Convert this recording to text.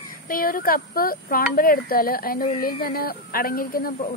അപ്പോൾ ഈ ഒരു കപ്പ് ക്രാൻബെറി എടുത്താൽ അതിന്റെ ഉള്ളിൽ തന്നെ അടങ്ങിയിരിക്കുന്ന